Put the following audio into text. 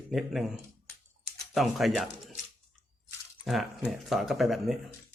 นิดหนึ่ง ต้องขยับ นะฮะเนี่ยสอดเข้าไปแบบนี้